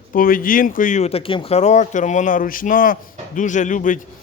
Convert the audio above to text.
Поведінкою, таким характером, вона ручна, дуже любить.